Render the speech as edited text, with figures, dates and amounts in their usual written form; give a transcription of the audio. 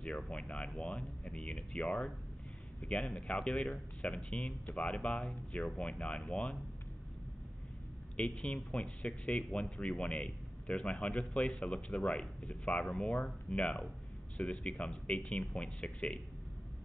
0.91, and the unit's yard. Again, in the calculator, 17 divided by 0.91, 18.681318. There's my hundredth place. I look to the right. Is it 5 or more? No. So this becomes 18.68.